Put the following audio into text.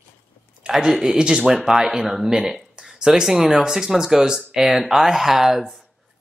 It just went by in a minute. So next thing you know, 6 months goes and I have